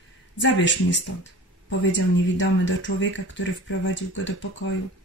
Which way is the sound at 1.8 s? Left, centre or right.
Left.